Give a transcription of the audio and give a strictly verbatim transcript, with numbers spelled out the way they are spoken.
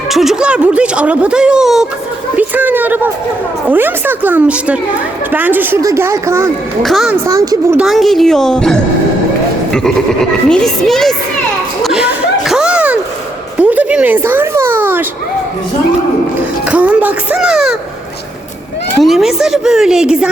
Çocuklar, burada hiç araba da yok. Bir tane araba. Oraya mı saklanmıştır? Bence şurada, gel Kaan. Kaan sanki buradan geliyor. Melis, Melis. Kaan, burada bir mezar var. Kaan baksana. Bu ne mezarı böyle? Gizem.